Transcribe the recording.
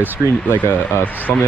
A screen, like a thumbnail.